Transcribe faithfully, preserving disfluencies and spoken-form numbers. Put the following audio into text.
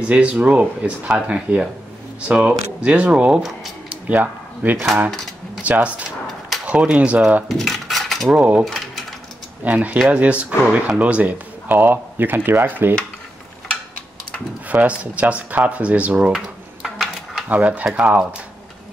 This rope is tightened here. So this rope, yeah, we can just holding the rope, and here this screw we can lose it, or you can directly first just cut this rope. I will take out.